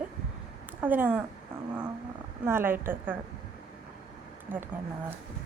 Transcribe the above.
അതിനെ നാലായിട്ട് അരിഞ്ഞിടുന്നത്.